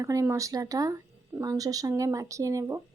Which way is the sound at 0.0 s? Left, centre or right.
Centre.